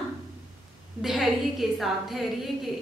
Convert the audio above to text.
धैर्य के साथ, धैर्य के।